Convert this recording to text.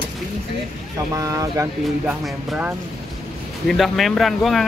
Ini sih sama ganti lidah membran. Lidah membran, gua nggak.